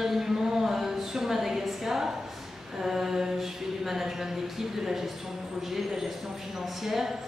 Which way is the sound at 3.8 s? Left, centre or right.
Centre.